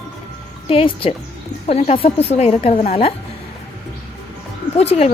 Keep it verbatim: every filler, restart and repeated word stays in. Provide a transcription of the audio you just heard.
Taste கொஞ்சம் கசப்பு சுவை இருக்கிறதுனால பூச்சிகள்.